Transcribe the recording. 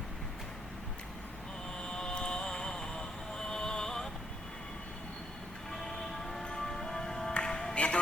Tidur.